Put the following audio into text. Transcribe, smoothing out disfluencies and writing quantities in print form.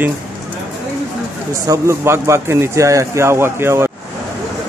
तो सब लोग भाग भाग के नीचे आया, क्या हुआ क्या हुआ।